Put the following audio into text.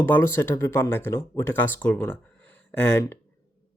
ভালো সেট আপে পান না কেন, ওটা কাজ করবো না। অ্যান্ড